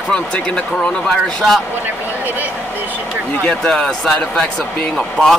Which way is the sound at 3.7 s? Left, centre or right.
Centre.